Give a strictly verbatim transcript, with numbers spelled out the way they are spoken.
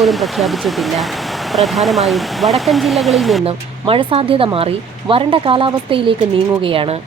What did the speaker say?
പോലും പ്രഖ്യാപിച്ചിട്ടില്ല. പ്രധാനമായും വടക്കൻ ജില്ലകളിൽ നിന്നും മഴ സാധ്യത മാറി വരണ്ട കാലാവസ്ഥയിലേക്ക് നീങ്ങുകയാണ്.